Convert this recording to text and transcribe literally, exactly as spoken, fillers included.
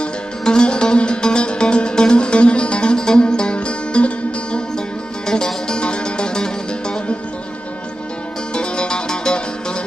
(no speech)